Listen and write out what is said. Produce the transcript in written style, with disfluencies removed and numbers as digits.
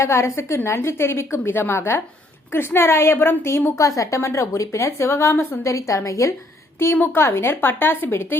அரசுக்கு நன்றி தெரிவிக்கும் விதமாக கிருஷ்ணராயபுரம் திமுக சட்டமன்ற உறுப்பினர் சிவகாம சுந்தரி தலைமையில் திமுகவினர் பட்டாசு வெடித்து